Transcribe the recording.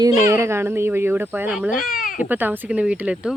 ഈ നേരെ കാണുന്ന ഈ വഴിയൂടെ പോയാൽ നമ്മൾ ഇപ്പോൾ താമസിക്കുന്ന വീട്ടിലെത്തും.